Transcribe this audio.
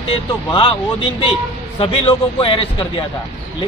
तो वहाँ वो दिन भी सभी लोगों को अरेस्ट कर दिया था।